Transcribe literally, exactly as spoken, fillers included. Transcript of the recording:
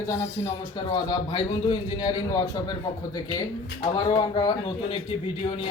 জানাচ্ছি নমস্কার ও আদাব। ভাই বন্ধু ইঞ্জিনিয়ারিং ওয়ার্কশপের পক্ষ থেকে আবারও আমরা নতুন একটি ভিডিও নিয়ে।